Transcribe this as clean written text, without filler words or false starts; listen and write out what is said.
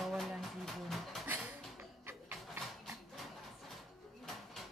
Walang ibon.